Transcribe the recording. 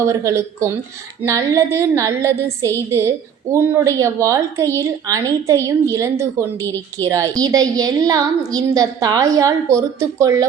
அவர்களுக்கும் நல்லது நல்லது செய்து உன்னுடைய வாழ்க்கையில் அனைத்தையும் இழந்து கொண்டிருக்கிறாய். இதையெல்லாம் இந்த தாயால் பொறுத்து கொள்ள.